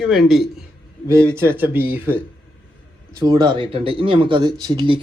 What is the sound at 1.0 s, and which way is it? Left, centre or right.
Speech, centre.